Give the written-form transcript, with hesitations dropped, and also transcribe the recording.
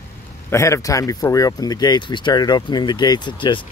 Ahead of time before we opened the gates, we started opening the gates at just